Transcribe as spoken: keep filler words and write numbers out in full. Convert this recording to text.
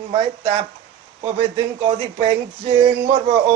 ไม้ตับพอไปถึงเกาะที่แปลงจึงหมดว่าโอ